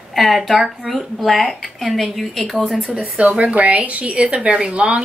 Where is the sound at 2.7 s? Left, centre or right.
Right.